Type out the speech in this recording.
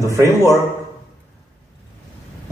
The framework.